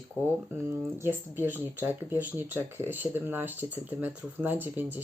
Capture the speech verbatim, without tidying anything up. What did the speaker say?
Jest bieżniczek, bieżniczek siedemnaście centymetrów na dziewięćdziesiąt.